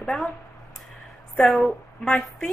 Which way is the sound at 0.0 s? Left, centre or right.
Centre.